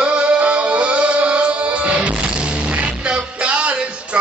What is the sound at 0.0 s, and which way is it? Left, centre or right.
Music, centre.